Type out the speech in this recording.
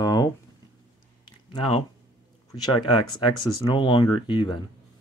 So now, if we check x, x is no longer even.